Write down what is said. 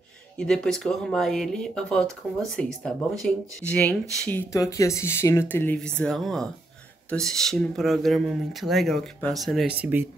E depois que eu arrumar ele, eu volto com vocês, tá bom, gente? Gente, tô aqui assistindo televisão, ó. Tô assistindo um programa muito legal que passa no SBT.